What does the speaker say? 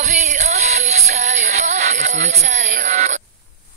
Извините.